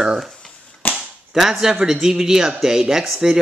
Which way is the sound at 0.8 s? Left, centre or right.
Left.